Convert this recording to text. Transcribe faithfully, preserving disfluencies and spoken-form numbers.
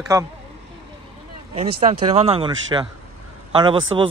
Bakalım. Eniştem telefonla konuşuyor. Arabası bozuk.